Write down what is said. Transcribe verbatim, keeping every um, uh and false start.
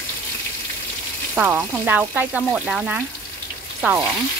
สองของดาวใกล้จะหมดแล้วนะ สอง